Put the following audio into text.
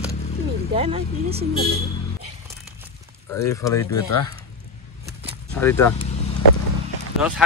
মিৰ্গাই নাই, কিহে চিনি নাপাওঁ। এইফালে এইটো এটা, চাৰিটা।